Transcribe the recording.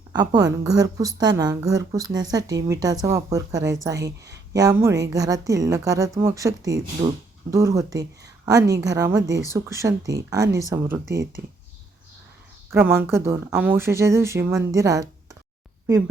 आपण घर पुसताना घर पुसण्यासाठी मिठाचा वापर करायचा आहे. यामुळे घरातील नकारात्मक शक्ती दूर होते आणि घरामध्ये सुखशांती आणि समृद्धी येते. क्रमांक 2, अमावस्येच्या दिवशी मंदिरात.